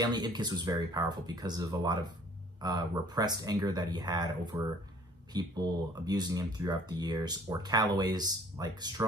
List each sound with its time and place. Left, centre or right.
0.0 s speech: centre